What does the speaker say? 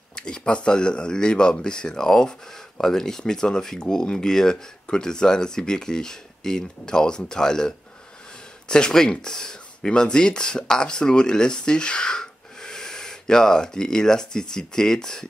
Ich passe da lieber ein bisschen auf, weil wenn ich mit so einer Figur umgehe, könnte es sein, dass sie wirklich in 1000 Teile zerspringt. Wie man sieht, absolut elastisch. Ja, die Elastizität.